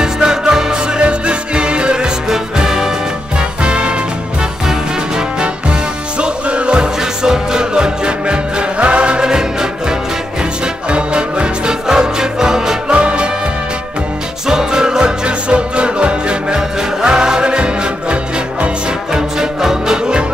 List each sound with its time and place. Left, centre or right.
0.0 s music: centre
14.5 s music: centre
19.1 s music: centre